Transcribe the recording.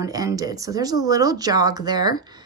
Ended. So there's a little jog there.